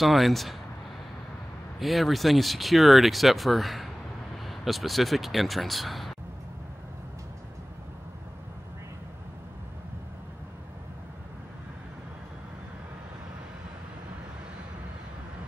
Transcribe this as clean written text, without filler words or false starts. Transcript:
Signs. Everything is secured except for a specific entrance.